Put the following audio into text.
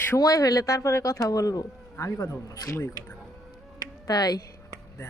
সময় হইলে তারপরে কথা বলবো। আমি কথা বলবো, সময় কথা বলবো। তাই।